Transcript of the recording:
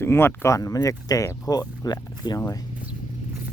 งวดก่อนมันจะแก่โพดพู้นแหละพี่น้องเอ้ย.